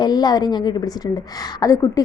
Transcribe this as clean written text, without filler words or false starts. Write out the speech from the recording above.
എല്ലാവരെയും ഞാൻ കെട്ടിപ്പിടിച്ചിട്ടുണ്ട്. അത് കുട്ടി.